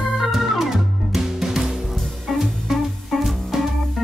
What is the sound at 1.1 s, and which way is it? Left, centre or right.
Music, centre.